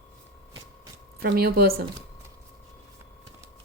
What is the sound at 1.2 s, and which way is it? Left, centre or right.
Speech, right.